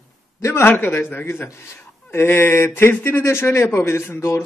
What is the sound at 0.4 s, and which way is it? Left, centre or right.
Speech, left.